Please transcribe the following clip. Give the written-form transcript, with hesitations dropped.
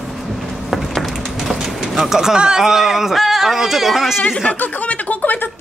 あ、かなさん、ちょっとお話聞いて。コメント。